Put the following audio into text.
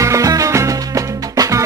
(no speech)